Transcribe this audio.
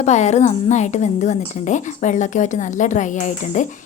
പയർ നന്നായിട്ട് വെന്ത് വന്നിട്ടുണ്ട്. വെള്ളമൊക്കെ വറ്റി നല്ല ഡ്രൈ ആയിട്ടുണ്ട്.